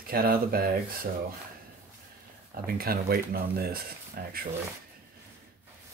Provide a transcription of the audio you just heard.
The cat out of the bag, so I've been kind of waiting on this, actually.